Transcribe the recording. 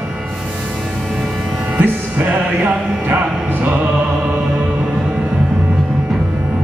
This fair young damsel.